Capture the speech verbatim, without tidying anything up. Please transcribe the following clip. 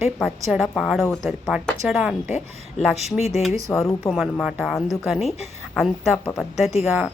పచ్చడ పాడవుతుంది. పచ్చడ అంటే లక్ష్మీదేవి స్వరూపం అన్నమాట. అందుకని అంత పద్ధతిగా.